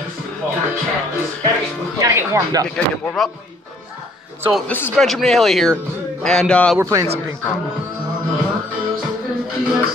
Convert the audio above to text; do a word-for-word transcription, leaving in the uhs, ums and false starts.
Gotta get, gotta get warmed up. Gotta get warmed up. So this is Benjamin Haley here, and uh, we're playing some ping pong.